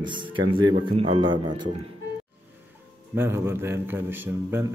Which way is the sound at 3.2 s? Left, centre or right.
Centre.